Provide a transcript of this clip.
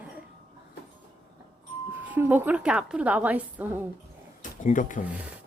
뭐 그렇게 앞으로 나와 있어. 공격형이야.